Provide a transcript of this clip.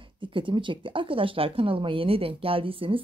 Dikkatimi çekti. Arkadaşlar, kanalıma yeni denk geldiyseniz